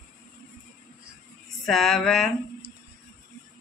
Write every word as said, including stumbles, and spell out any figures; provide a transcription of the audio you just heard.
Seven.